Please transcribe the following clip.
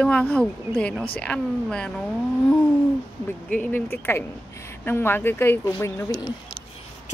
Hoa hồng cũng thế, nó sẽ ăn và nó, mình nghĩ đến cái cảnh năm ngoái cái cây của mình nó bị.